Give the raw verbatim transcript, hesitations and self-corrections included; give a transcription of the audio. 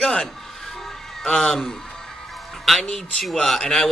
Gun. Um, I need to, uh, and I